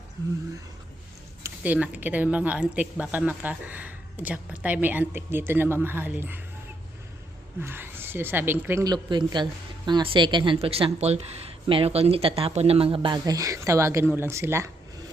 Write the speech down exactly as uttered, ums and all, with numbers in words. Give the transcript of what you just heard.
Hmm. Ito yung makikita yung mga antique, baka maka jackpot tayo, may antique dito na mamahalin. Ah, sinasabing Kringloopwinkel, mga second hand. For example, meron kang itatapon ng mga bagay, tawagan mo lang sila.